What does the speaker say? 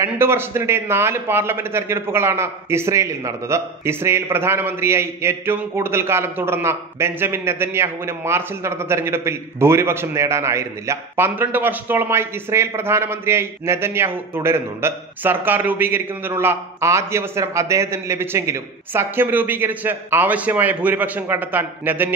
2 വർഷത്തിനിടെ 4 പാർലമെന്റ് തെരഞ്ഞെടുപ്പുകളാണ് ഇസ്രയേലിൽ നടന്നത്. ഇസ്രയേൽ പ്രധാനമന്ത്രിയായി ഏറ്റവും കൂടുതൽ കാലം തുടർന്ന ബെഞ്ചമിൻ നെതന്യാഹുവിന് മാർച്ചിൽ നടന്ന തെരഞ്ഞെടുപ്പിൽ ഭൂരിപക്ഷം നേടാനായിരുന്നില്ല. 12 വർഷത്തോളമായി ഇസ്രയേൽ പ്രധാനമന്ത്രിയായി നെതന്യാഹു തുടരുന്നുണ്ട്. സർക്കാർ രൂപീകരിക്കുന്നതിനുള്ള ആദ്യ അവസരം അദ്ദേഹത്തിന് ലഭിച്ചെങ്കിലും സഖ്യം രൂപീകരിച്ച് ആവശ്യമായ ഭൂരിപക്ഷം കണ്ടെത്താൻ.